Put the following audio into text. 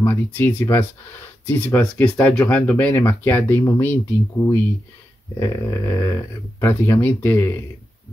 Di Tsitsipas, Tsitsipas che sta giocando bene ma che ha dei momenti in cui praticamente